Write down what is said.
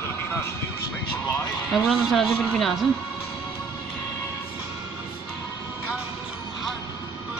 Pilipinas News Nationwide. Nagmula sa Radyo Pilipinas.